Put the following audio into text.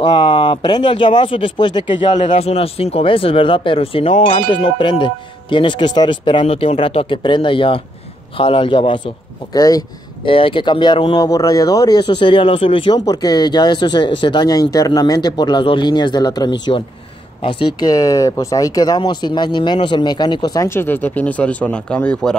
Prende al llavazo después de que ya le das unas 5 veces, ¿verdad? Pero si no, antes no prende. Tienes que estar esperándote un rato a que prenda y ya jala el llavazo, ¿ok? Hay que cambiar un nuevo radiador y eso sería la solución, porque ya eso se daña internamente por las dos líneas de la transmisión. Así que pues ahí quedamos, sin más ni menos, el mecánico Sánchez desde Phoenix, Arizona. Cambio y fuera.